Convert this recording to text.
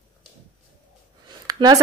Nasa.